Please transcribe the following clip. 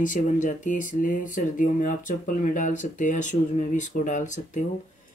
से बन जाती है, इसलिए सर्दियों में आप चप्पल में डाल सकते हो या शूज में भी इसको डाल सकते हो।